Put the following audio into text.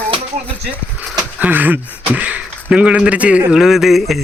நுங்கு விழுந்துருச்சு, விழுவுது.